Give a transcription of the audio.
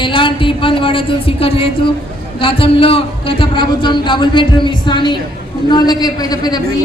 ఎలాంటి ఇబ్బంది పడద్దు, ఫికర్ లేదు. గతంలో గత ప్రభుత్వం డబుల్ బెడ్రూమ్ ఇస్తా అని ఉన్నోళ్ళకే పెద్ద పెద్ద.